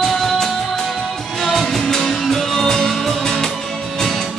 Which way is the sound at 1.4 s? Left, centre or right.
Centre.